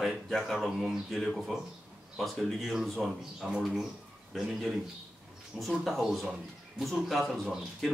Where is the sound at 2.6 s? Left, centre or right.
Centre.